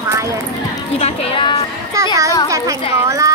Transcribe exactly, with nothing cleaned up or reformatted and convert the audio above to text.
買嘅。二百幾啦。之後就有呢隻蘋果啦。